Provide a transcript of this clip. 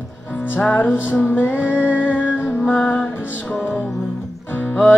Tager du så med mig i skoven? Og